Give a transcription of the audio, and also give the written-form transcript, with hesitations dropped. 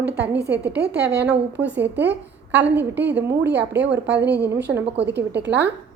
தண்ணி சேர்த்துட்டு தேவையான உப்பும் சேர்த்து கலந்து விட்டு இது மூடி அப்படியே ஒரு 15 நிமிஷம் நம்ம கொதிக்க விட்டுக்கலாம்.